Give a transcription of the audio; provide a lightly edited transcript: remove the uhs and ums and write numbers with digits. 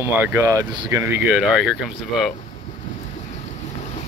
Oh my God, this is gonna be good. All right, here comes the boat.